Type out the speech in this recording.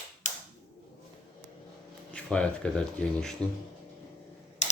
Kifayət qədər genişdir.